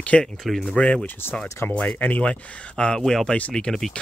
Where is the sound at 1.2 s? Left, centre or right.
Left.